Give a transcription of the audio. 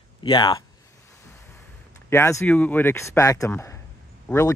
Yeah. Yeah, as you would expect them. Really